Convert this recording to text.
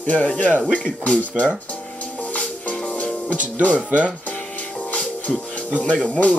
Yeah, we can cruise, fam. What you doing, fam? This nigga move.